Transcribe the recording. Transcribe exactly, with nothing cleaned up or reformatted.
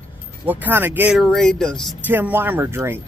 What kind of Gatorade does Tim Weimer drink?